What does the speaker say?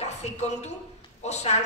Καθήκον του ως